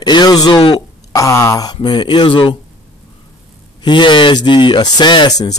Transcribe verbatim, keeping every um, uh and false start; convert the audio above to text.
Izzle, ah, man, Izzle, he has the Assassins.